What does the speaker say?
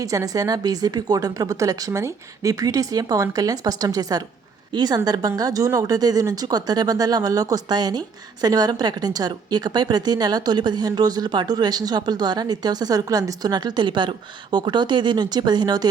Janasena, BJP కూటమి ప్రభుత్వ లక్ష్యమని డిప్యూటీ సీఎం పవన్ కళ్యాణ్ స్పష్టం చేశారు. ఈ సందర్భంగా జూన్ 1వ తేదీ నుంచి కొత్త నిబంధనలు అమల్లోకి వస్తాయని శనివారం ప్రకటించారు. ఇకపై ప్రతి నెల తొలి 15 రోజుల పాటు రేషన్ షాపుల ద్వారా నిత్యావసర సరుకులు అందిస్తున్నట్లు తెలిపారు. 1వ తేదీ నుంచి 15వ తేదీ.